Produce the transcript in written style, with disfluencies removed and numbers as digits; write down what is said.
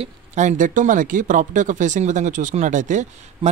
And that మనకి property యొక్క facing విధంగా చూసుకున్నట్టయితే.